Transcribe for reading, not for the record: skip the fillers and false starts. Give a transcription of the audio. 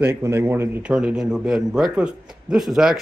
Think when they wanted to turn it into a bed and breakfast. This is actually